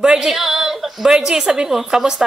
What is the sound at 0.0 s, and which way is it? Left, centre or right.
A woman's voice, centre.